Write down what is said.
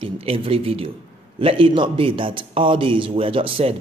In every video. Let it not be that all these were just said.